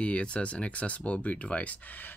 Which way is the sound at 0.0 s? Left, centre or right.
Centre.